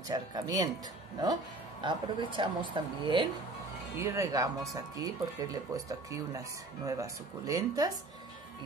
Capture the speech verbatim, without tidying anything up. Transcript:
Encharcamiento, ¿no? Aprovechamos también y regamos aquí porque le he puesto aquí unas nuevas suculentas.